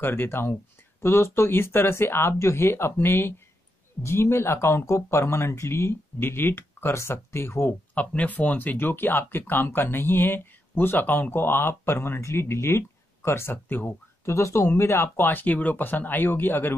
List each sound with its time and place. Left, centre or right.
0.0 s speech: left
7.9 s speech: centre
14.2 s speech: left